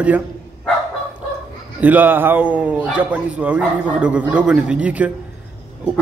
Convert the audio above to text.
Ila hao Japanese wawili hivyo vidogo vidogo ni vijike.